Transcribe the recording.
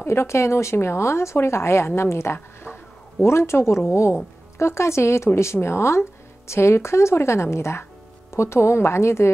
이렇게 해놓으시면 소리가 아예 안 납니다. 오른쪽으로 끝까지 돌리시면 제일 큰 소리가 납니다. 보통 많이들